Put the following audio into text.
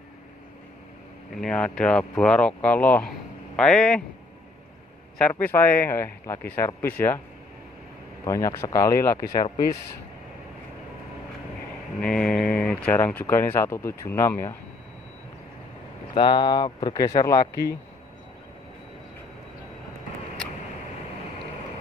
Ini ada Barokallah. Pak, servis Pak. Lagi servis ya. Banyak sekali lagi servis. Ini jarang juga ini 176 ya. Kita bergeser lagi.